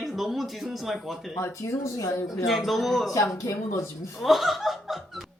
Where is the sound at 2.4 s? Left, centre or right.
Centre.